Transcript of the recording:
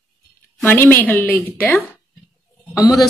மணிமேகலை கிட்ட அமுத.